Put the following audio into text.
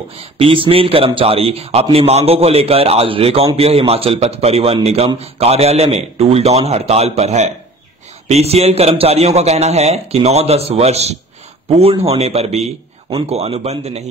Piecemeal कर्मचारी अपनी मांगों को लेकर आज रिकांगपिओ हिमाचल पथ परिवहन निगम कार्यालय में टूल डाउन हड़ताल पर है। पीसीएल कर्मचारियों का कहना है कि 9-10 वर्ष पूर्ण होने पर भी उनको अनुबंध नहीं।